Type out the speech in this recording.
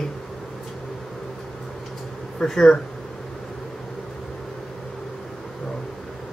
For sure. So.